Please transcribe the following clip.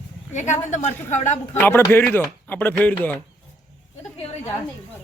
એક આદન તો મરચું ખવડાવું. આપણે ફેરવી દો, આપણે ફેરવી દો. એ તો ફેવરે જાય.